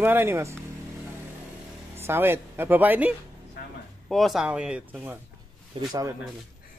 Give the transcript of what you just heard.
Gimana ini, Mas? Sawit. Nah, Bapak ini? Sama. Oh, sawit semua. Jadi sawit semua.